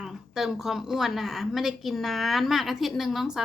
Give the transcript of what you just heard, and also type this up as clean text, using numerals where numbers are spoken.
เติมความอ้วนนะคะ ไม่ได้กินนานมากอาทิตย์หนึ่งน้องสาว